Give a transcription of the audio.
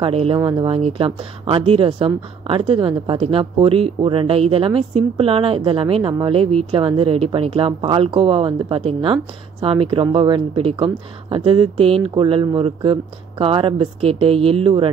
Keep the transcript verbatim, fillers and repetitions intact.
கடையிலும் வந்து வாங்கிக்கலாம். அதிரசம், அடுத்தது வந்து பார்த்திங்கன்னா பொரி உருண்டை, இதெல்லாமே சிம்பிளான இதெல்லாமே நம்மளே வீட்டில் வந்து ரெடி பண்ணிக்கலாம். பால்கோவா வந்து பார்த்திங்கன்னா சாமிக்கு ரொம்ப வந்து பிடிக்கும். அடுத்தது தேன் குழல் முறுக்கு, கார பிஸ்கெட்டு, எள்ளு உருண்டை.